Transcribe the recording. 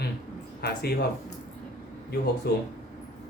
หาซีพร้อม อยู่หกสูง